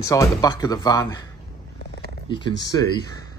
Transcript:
Inside the back of the van, you can see